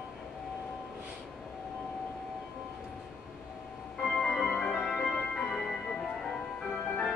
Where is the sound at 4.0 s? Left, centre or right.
Centre.